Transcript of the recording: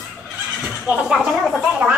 Your attention throughout the terminal. This will serve as the last.